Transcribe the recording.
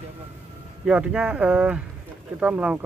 Ya, artinya kita melakukan.